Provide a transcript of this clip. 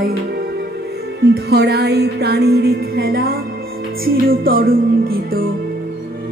ধরায় প্রাণীর খেলা চিরতরঙ্গিত।